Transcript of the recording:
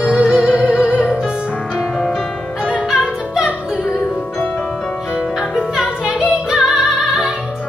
And out of the blue, and without any guide.